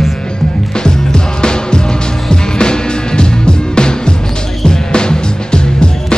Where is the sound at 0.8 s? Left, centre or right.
Left.